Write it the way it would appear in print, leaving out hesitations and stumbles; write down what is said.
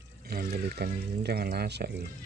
Ngambil ikan ini jangan lasak gitu.